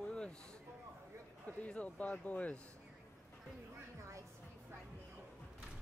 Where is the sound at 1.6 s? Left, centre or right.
Left.